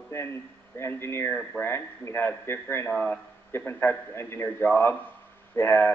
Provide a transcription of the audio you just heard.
Within the engineer branch, we have different types of engineer jobs. They have